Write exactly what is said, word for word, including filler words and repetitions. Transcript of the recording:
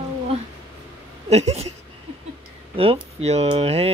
Up your head.